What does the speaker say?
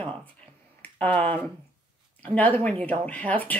Off. Another one you don't have to